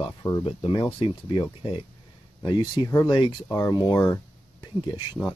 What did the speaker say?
Off her, but the male seemed to be okay. Now you see her legs are more pinkish, not